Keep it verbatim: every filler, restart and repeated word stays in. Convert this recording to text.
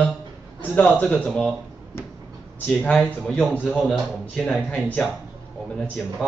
知道这个怎么解开、怎么用之后呢，我们先来看一下我们的简报。